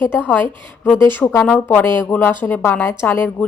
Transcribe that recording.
খেতে হয়। রোদে শুকানোর পরে এগুলো আসলে বানায়। চালের গুঁড়ি।